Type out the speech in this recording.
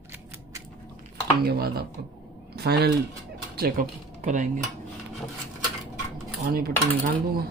Fitting के बाद आपको फाइनल चेकअप कराएंगे। पानी पट्टी निकाल दूँगा।